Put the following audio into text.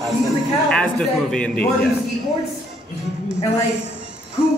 He was the cow. Asdf movie indeed, yeah. You want to do skateboards? And like, who?